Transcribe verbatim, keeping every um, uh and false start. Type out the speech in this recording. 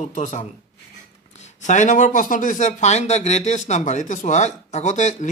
উত্তৰ চাম। চাৰি নম্বৰ প্ৰশ্নটো দিছে, "Find the greatest number." এতিয়া চোৱা, আগতে।